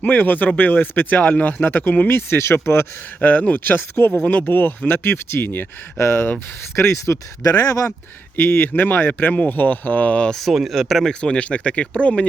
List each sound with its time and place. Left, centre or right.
0.0 s speech: left
2.1 s speech: left
3.2 s speech: left
6.0 s speech: left
7.6 s speech: left
8.4 s speech: left
10.3 s speech: centre
11.0 s speech: centre